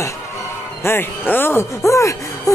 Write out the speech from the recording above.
Hey. Oh.